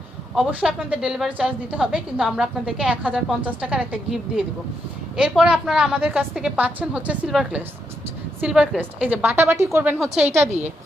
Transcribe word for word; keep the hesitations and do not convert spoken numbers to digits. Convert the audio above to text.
অবশ্যই আপনাদের delivery charge দিতে হবে, কিন্তু আমরা আপনাদেরকে এক হাজার পঞ্চাশ টাকার একটা গিফট দিয়ে দিব। এরপরে আপনারা আমাদের কাছ থেকে পাচ্ছেন হচ্ছে silver crest. Silver crest, এই যে বাটাবাটি করবেন হচ্ছে এইটা দিয়ে।